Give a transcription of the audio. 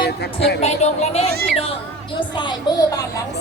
ขึ้นไปดงระแนงพี่น้อง อยู่ซ้ายมือบ้านหลัง